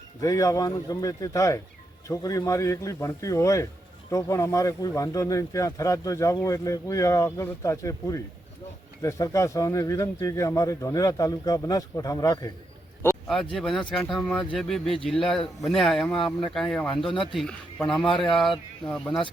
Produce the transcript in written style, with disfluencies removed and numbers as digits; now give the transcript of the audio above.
જઈ આવવાનું ગમે તે થાય, છોકરી મારી એકલી ભણતી હોય તો પણ અમારે કોઈ વાંધો નહીં. ત્યાં થરાદ તો જવું એટલે કોઈ અગવડતા છે પૂરી. એટલે સરકાર સામે વિનંતી કે અમારે ધાનેરા તાલુકા બનાસકાંઠામાં રાખે. આ જે બનાસકાંઠામાં જે બી બે જિલ્લા બન્યા એમાં અમને કાંઈ વાંધો નથી, પણ અમારે આ બનાસ.